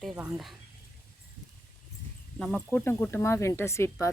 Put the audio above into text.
வாங்க, நம்ம கூட்டம் கூட்டமாக வின்டர் ஸ்வீட்.